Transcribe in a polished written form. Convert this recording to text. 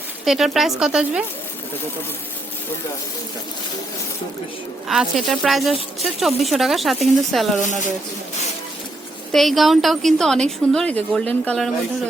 তো এটার প্রাইস কত আসবে? আচ্ছা, এটার প্রাইস হচ্ছে 2400 টাকা, সাথে কিন্তু স্যালার ওনা রয়েছে। তো এই গাউনটাও কিন্তু অনেক সুন্দর, এই যে গোল্ডেন কালারের মধ্যে।